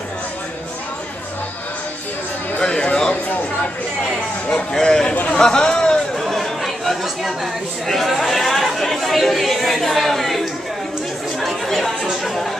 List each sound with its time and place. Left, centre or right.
2.6 s a sound: centre
4.5 s speech: centre
6.1 s chatter: centre
7.8 s speech: centre
11.3 s chatter: centre